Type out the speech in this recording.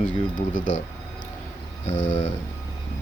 Gibi burada da.